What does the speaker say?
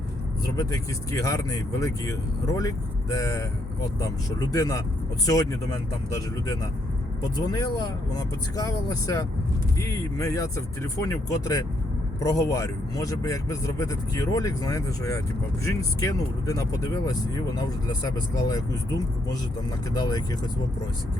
Зробити якийсь такий гарний великий ролик, де от там, що людина, от сьогодні до мене там даже людина подзвонила, вона поцікавилася, і я це в телефоні вкотре проговорю. Може би, якби зробити такий ролик, знаєте, що я типу бжінь скинув, людина подивилась і вона вже для себе склала якусь думку, може, там накидала якихось вопросиків.